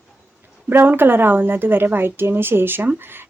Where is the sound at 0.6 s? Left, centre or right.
Right.